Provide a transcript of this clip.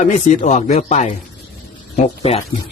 มีสิทธิ์ออกเด้อป้าย 68